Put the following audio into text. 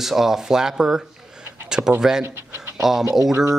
Flapper to prevent odor.